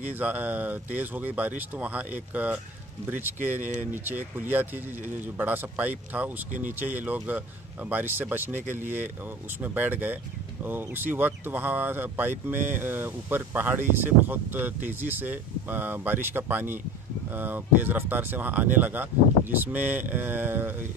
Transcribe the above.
तेज़ हो गई बारिश, तो वहाँ एक ब्रिज के नीचे एक पुलिया थी, जो बड़ा सा पाइप था, उसके नीचे ये लोग बारिश से बचने के लिए उसमें बैठ गए। उसी वक्त वहाँ पाइप में ऊपर पहाड़ी से बहुत तेज़ी से बारिश का पानी तेज़ रफ्तार से वहाँ आने लगा, जिसमें।